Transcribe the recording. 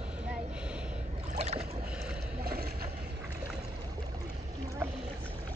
Дай. Дай. Молодец.